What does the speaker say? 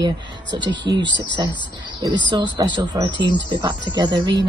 Such a huge success. It was so special for our team to be back together, reunited.